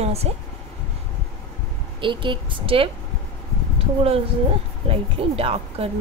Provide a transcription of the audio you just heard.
यहाँ से एक एक स्टेप थोड़ा सा लाइटली डार्क करना।